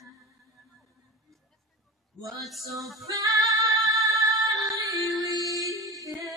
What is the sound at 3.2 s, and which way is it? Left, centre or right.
Music, right.